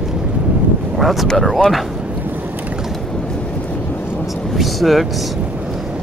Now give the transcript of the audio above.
That's a better one. That's number 6.